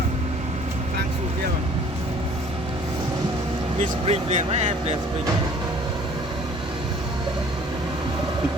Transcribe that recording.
สร้างสูตรเดียว มีสปริงเปลี่ยนไหมให้เปลี่ยนสปริง